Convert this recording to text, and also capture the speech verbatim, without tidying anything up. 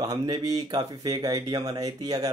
हमने भी काफ़ी फेक आइडिया बनाई थी। अगर।